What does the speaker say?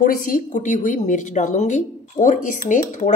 थोड़ी सी कुटी हुई मिर्च डालूंगी और इसमें थोड़ा